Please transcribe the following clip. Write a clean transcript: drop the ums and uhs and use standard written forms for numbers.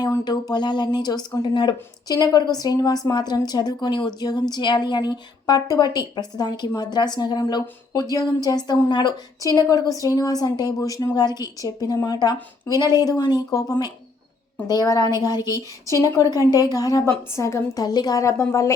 ఉంటూ పొలాలన్నీ చూసుకుంటున్నాడు. చిన్న కొడుకు శ్రీనివాస్ మాత్రం చదువుకొని ఉద్యోగం చేయాలి అని పట్టుబట్టి ప్రస్తుతానికి మద్రాసు నగరంలో ఉద్యోగం చేస్తూ ఉన్నాడు. చిన్న కొడుకు శ్రీనివాస్ అంటే భూషణం గారికి చెప్పిన మాట వినలేదు అని కోపమే. దేవరాణి గారికి చిన్న కొడుకు అంటే గారాబం, సగం తల్లి గారాబం వల్లే.